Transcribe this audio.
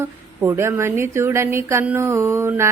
పుడమని చూడని కన్ను.